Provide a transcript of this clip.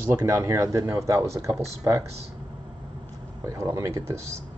Just looking down here, I didn't know if that was a couple specks. Wait, hold on, let me get this.